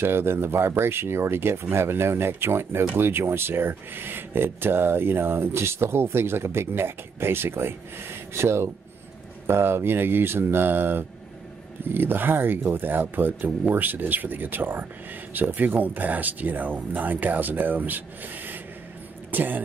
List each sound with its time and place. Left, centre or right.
0.0 s speech: right